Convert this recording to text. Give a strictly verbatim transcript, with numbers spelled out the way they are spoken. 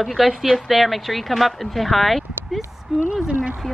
If you guys see us there, make sure you come up and say hi. This spoon was in their field.